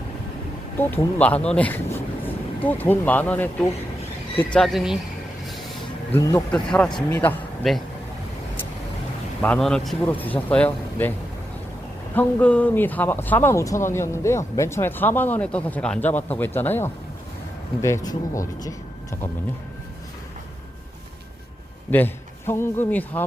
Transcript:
또 돈 10,000원에 또 돈 10,000원에 또 그 짜증이 눈 녹듯 사라집니다. 네. 10,000원을 팁으로 주셨어요. 네. 현금이 45,000원이었는데요. 맨 처음에 4만원에 떠서 제가 안 잡았다고 했잖아요. 근데 출구가 어딨지? 잠깐만요. 네. 현금이